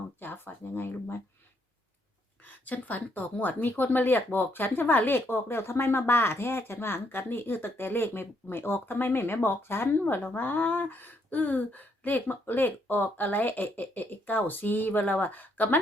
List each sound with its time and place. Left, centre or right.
0.2 s speech: left
2.6 s speech: left